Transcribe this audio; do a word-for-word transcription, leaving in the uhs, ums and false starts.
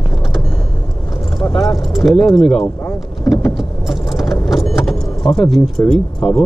Boa tarde. Beleza, amigão? Coloca vinte pra mim, por favor.